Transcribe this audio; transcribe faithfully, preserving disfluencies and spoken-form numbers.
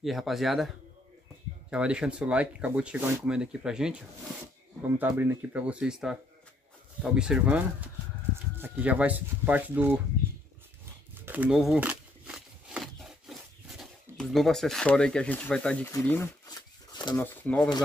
E aí, rapaziada, já vai deixando seu like, acabou de chegar uma encomenda aqui pra gente, ó. Vamos tá abrindo aqui pra vocês tá, tá observando. Aqui já vai parte do, do novo, do novo acessório aí que a gente vai tá adquirindo das nossas novas.